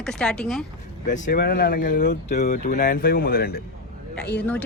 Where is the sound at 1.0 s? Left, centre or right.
Left.